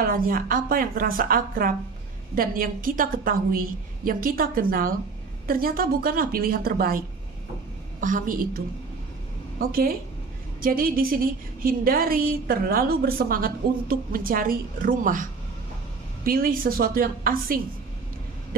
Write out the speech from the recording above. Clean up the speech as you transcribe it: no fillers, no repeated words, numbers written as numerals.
Kalanya apa yang terasa akrab dan yang kita ketahui, yang kita kenal, ternyata bukanlah pilihan terbaik. Pahami itu. Oke? Jadi di sini hindari terlalu bersemangat untuk mencari rumah. Pilih sesuatu yang asing.